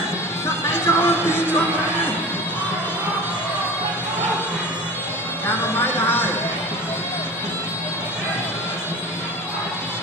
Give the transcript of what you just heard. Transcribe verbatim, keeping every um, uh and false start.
សក់ដៃចូលទីជាប់កន្លែងនេះ ការមកបាយទៅហើយ។